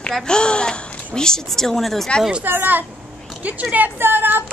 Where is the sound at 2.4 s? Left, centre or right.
Right.